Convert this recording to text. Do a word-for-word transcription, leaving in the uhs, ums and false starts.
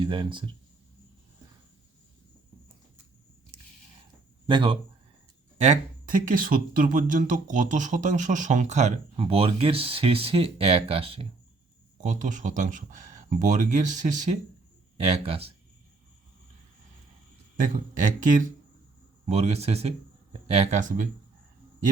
The answer. দেখো, এক থেকে সত্তর পর্যন্ত কত শতাংশ সংখ্যার বর্গের শেষে এক আসে? কত শতাংশ বর্গের শেষে এক আসে? দেখো, একের বর্গের শেষে এক আসবে।